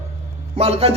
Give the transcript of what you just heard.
मालकांचे.